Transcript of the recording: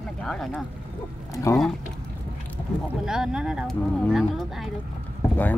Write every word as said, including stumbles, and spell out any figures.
Mà chở lại nó. Đó. Có mình ơn nó nó đâu có Ừ. lắng ước ai được. Rồi.